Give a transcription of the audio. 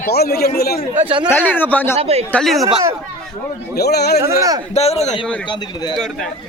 பால் வைக்க முடியல. தள்ளிடுங்கப்பா, கொஞ்சம் தள்ளிடுங்கப்பா. எவ்வளவு நேரம் இந்த உட்காந்துக்கிட்டு.